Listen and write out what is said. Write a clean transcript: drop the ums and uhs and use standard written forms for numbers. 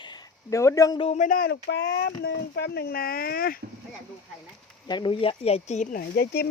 เดี๋ยวยังดูไม่ได้หรอกแป๊บหนึ่งแป๊บหนึ่งนะ เขาอยากดูใครนะ อยากดูยายจี๊ดหน่อยยายจี๊ด